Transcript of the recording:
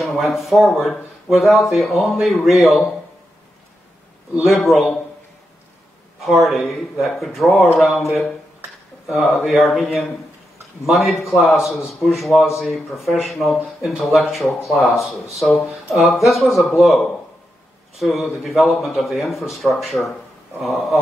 Went forward without the only real liberal party that could draw around it the Armenian moneyed classes, bourgeoisie, professional, intellectual classes. So this was a blow to the development of the infrastructure.